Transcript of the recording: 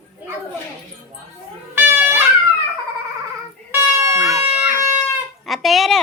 అత్తయ్య గారు.